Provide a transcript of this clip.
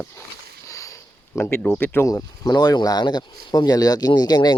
มันปิดดูปิดรุ่งครับมันน้อยลงหลางนะครับผมอย่าเหลือกิ่งนี้แกงแรง